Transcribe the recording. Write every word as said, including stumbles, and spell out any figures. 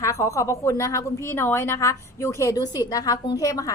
ขอขอบพระคุณนะคะ คุณพี่น้อยนะคะ อยู่เขตดุสิตนะคะ กรุงเทพมหา